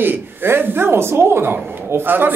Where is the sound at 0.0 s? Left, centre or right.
Right.